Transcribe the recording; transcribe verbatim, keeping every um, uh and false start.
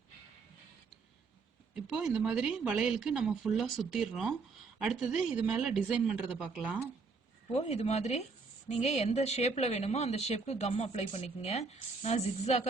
இப்போ இந்த மாதிரி வளையலுக்கு நம்ம ஃபுல்லாக சுற்றிடுறோம். அடுத்தது இது மேலே டிசைன் பண்ணுறதை பார்க்கலாம். இப்போது இது மாதிரி நீங்கள் எந்த ஷேப்பில் வேணுமோ அந்த ஷேப்புக்கு கம் அப்ளை பண்ணிக்கோங்க. நான் ஜிக்ஸாக்காக.